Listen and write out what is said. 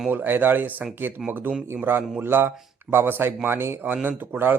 Amol Aidale, Sanket Magdum, Imran Mulla, Babasaheb Mane, Anant Kudal.